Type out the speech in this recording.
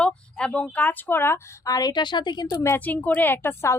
এবং কাজ করা। আর এটার সাথে কিন্তু ম্যাচিং করে একটা।